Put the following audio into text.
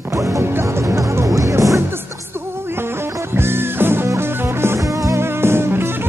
Cuerpo encadenado y enfrente estás tú.